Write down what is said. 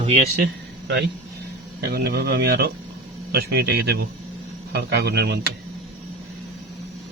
হয়ে আসছে প্রায়। এখন এভাবে আমি আরও 10 মিনিট রেখে দেবো হালকা আগুনের মধ্যে।